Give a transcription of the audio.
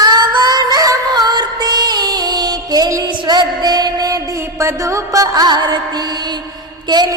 पावन मूर्ती, केली श्रद्धेने दीप धूप आरती, केली.